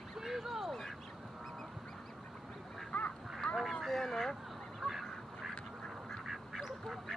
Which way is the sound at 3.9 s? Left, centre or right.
Centre.